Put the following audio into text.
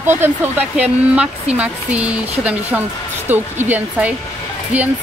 Potem są takie maxi maxi 70 sztuk i więcej. Więc